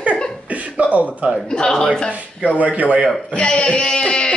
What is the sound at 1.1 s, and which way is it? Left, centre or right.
Speech, right.